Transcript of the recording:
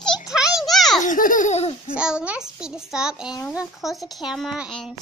Keep tying up! So we're gonna speed this up and we're gonna close the camera and.